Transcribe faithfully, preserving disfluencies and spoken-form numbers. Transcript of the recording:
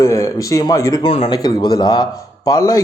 விஷயமா இருக்கணும்னு நினைக்கிறதுக்கு பதிலாக பல.